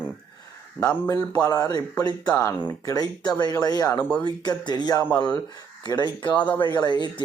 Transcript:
நம்மில் பலர் இப்படித்தான் கிடைத்தவைகளை அனுபவிக்க தெரியாமல் கிடைக்காதவைகளை.